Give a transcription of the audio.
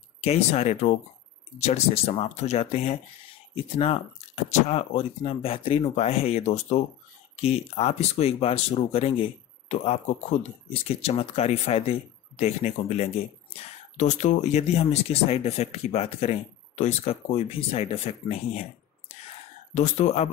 कई सारे रोग जड़ से समाप्त हो जाते हैं। इतना अच्छा और इतना बेहतरीन उपाय है ये दोस्तों कि आप इसको एक बार शुरू करेंगे तो आपको खुद इसके चमत्कारी फ़ायदे देखने को मिलेंगे। दोस्तों, यदि हम इसके साइड इफ़ेक्ट की बात करें तो इसका कोई भी साइड इफ़ेक्ट नहीं है। दोस्तों, अब।